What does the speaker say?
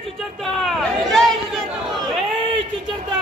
Sucharitha! Jai Sucharitha!